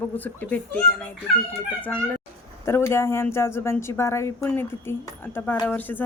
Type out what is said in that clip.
बघू सुट्टी भेटते का नाही, ती भेटली तर चांगलं. तर उद्या आहे आमच्या आजोबांची 12वी पुण्यतिथी. आता 12 वर्ष झाली.